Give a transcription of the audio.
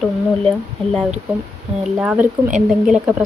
ഒന്നുമില്ല. എല്ലാവർക്കും എന്തെങ്കിലുമൊക്കെ.